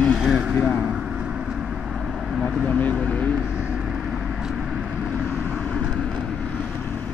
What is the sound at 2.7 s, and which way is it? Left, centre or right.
Speech, left.